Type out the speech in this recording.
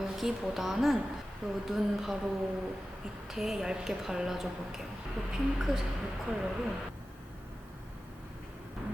여기보다는 눈 바로 밑에 얇게 발라줘 볼게요. 이 핑크색 이 컬러로.